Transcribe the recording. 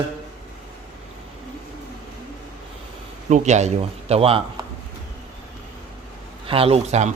ลูกใหญ่อยู่ แต่ว่า 5 ลูก